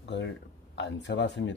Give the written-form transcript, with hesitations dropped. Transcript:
걸 안 써봤습니다.